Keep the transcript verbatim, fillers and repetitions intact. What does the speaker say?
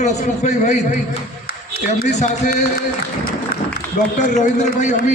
હસમુખભાઈ વૈદ, એમની સાથે ડૉક્ટર રવિન્દ્રભાઈ અમીન.